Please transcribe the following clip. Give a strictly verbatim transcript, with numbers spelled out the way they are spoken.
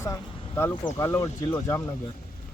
તાલુકો કાલાવડ, જિલ્લો જામનગર.